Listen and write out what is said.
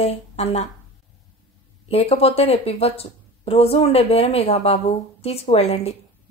అన్నా. లేకపోతే రేపు ఇవ్వచ్చు. రోజూ ఉండే బేరమేగా బాబు, తీసుకువెళ్ళండి.